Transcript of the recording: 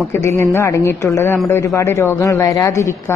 ഇതിൽ നിന്ന് അടങ്ങിയിട്ടുള്ളത്. നമ്മുടെ ഒരുപാട് രോഗങ്ങൾ വരാതിരിക്കാൻ.